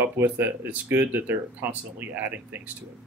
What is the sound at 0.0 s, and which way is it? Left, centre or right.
Speech, right.